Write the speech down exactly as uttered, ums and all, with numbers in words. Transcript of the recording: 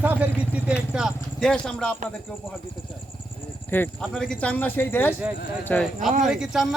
ইনসাফের ভিত্তিতে একটা দেশ আমরা আপনাদেরকে উপহার দিতে চাই। ঠিক। আপনারা কি চান না সেই দেশ? চাই। আপনারা কি চান না?